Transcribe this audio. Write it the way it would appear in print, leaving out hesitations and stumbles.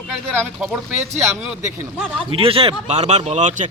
আমি খবর পেয়েছি, আমিও দেখে নেব। বিডিও সাহেব, বারবার বলা হচ্ছে।